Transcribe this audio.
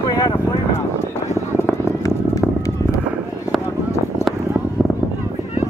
We had a flame out.